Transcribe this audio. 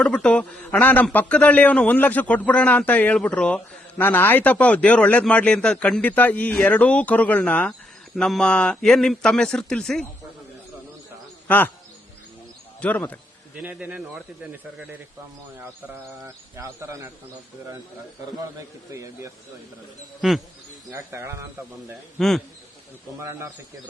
ನೋಡ್ಬಿಟ್ಟು, ಅಣ್ಣ, ನಮ್ಮ ಪಕ್ಕದ ಹಳ್ಳಿಯವನು 1 ಲಕ್ಷ ಕೊಟ್ಬಿಡೋಣ ಅಂತ ಹೇಳ್ಬಿಟ್ರು. ನಾನು ಆಯ್ತಪ್ಪ, ದೇವ್ರು ಒಳ್ಳೇದ್ ಮಾಡ್ಲಿ ಅಂತ. ಖಂಡಿತ ಈ ಎರಡೂ ಕರುಗಳನ್ನ ನಮ್ಮ ಏನ್ ನಿಮ್ ತಮ್ಮ ಹೆಸರು ತಿಳಿಸಿ. ಹಾ, ಜೋರ ಮತ್ತೆ. ದಿನೇ ದಿನೇ ನೋಡ್ತಿದ್ದೆ ನಿಸರ್ಗ ಡೈರಿ ಫಾರ್ಮ್ ಯಾವ ತರ ನಡ್ಕೊಂಡು ಹೋಗ್ತಿದ್ರ ಅಂತ. ಕರ್ಕೊಳ್ಬೇಕಿತ್ತು ABS ಇದ್ರಲ್ಲಿ. ಯಾಕೆ ತಗೊಳ್ಳೋಣ ಅಂತ ಬಂದೆ. ಕುಮಾರಣ್ಣವ್ರು ಸಿಕ್ಕಿದ್ರು.